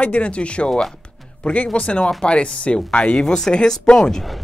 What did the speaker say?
Why didn't you show up? Por que que você não apareceu? Aí você responde.